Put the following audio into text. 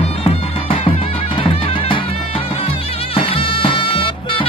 (no speech)